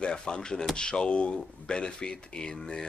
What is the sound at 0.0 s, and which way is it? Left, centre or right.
Speech, left.